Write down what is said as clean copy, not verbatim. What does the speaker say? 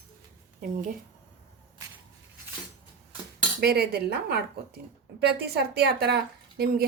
ನಿಮಗೆ ಬೇರೆದೆಲ್ಲ ಮಾಡ್ಕೋತೀನಿ. ಪ್ರತಿ ಸರ್ತಿ ಆ ಥರ ನಿಮಗೆ.